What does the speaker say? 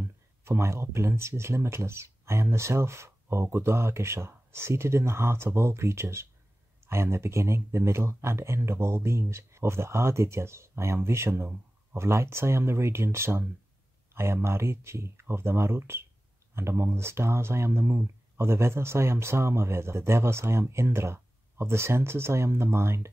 For my opulence is limitless. I am the Self, O Gudakesha, seated in the hearts of all creatures. I am the beginning, the middle, and end of all beings. Of the Adityas, I am Vishnu. Of lights, I am the radiant sun. I am Marichi of the Maruts, and among the stars I am the moon. Of the Vedas I am Samaveda. Of the Devas I am Indra. Of the senses I am the mind.